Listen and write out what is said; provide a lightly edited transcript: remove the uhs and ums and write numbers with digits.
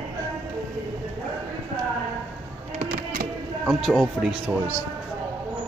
I'm too old for these toys.